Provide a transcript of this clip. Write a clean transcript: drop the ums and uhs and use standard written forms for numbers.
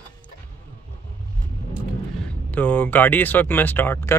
तो गाड़ी इस वक्त मैं स्टार्ट कर।